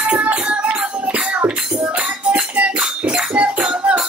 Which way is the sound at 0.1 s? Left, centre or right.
Right.